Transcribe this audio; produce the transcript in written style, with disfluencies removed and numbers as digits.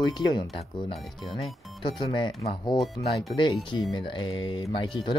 1の4択なんですけどね。一つ目、まあ、フォートナイトで1位まあ、1位取れ。